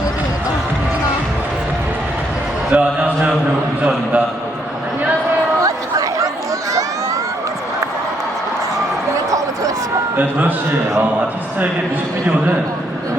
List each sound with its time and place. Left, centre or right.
2.7 s a man's voice: right
5.6 s chatter: right
10.2 s a man's voice: right